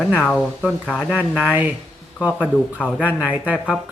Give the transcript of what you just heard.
เหน่าต้นขาด้านใน ข้อกระดูกเข่าด้านในใต้พับ